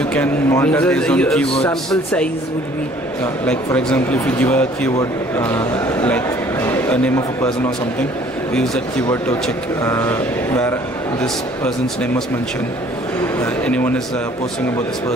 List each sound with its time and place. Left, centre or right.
0.1 s a man's voice: centre
3.4 s speech: centre
8.5 s a man's voice: centre
13.4 s speech: centre